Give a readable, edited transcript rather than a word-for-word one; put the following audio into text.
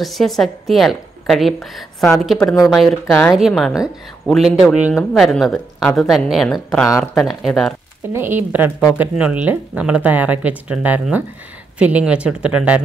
അദൃശ്യ ശക്തിയാൽ സാധിക്കപ്പെടുന്നതുമായ ഒരു കാര്യമാണ് ഉള്ളിന്റെ ഉള്ളിൽ നിന്നും വരുന്നത്. അത് തന്നെയാണ് പ്രാർത്ഥന യഥാർത്ഥ. പിന്നെ ഈ ബ്രെഡ് പോക്കറ്റിനുള്ളിൽ നമ്മൾ തയ്യാറാക്കി വെച്ചിട്ടുണ്ടായിരുന്ന ഫില്ലിങ് വെച്ച് കൊടുത്തിട്ടുണ്ടായിരുന്നു.